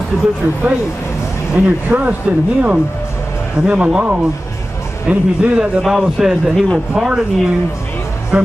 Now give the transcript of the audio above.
To put your faith and your trust in Him and Him alone. And if you do that, the Bible says that He will pardon you from